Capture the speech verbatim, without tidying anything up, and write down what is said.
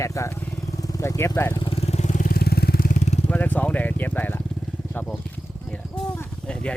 ดก็ ก็เก็บได้แล้วครับ ว่าจากสองแดดก็เก็บได้ละครับผมนี่แหละ เอ้ยเดี๋ยว